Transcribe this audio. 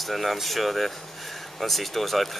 And I'm sure that once these doors open,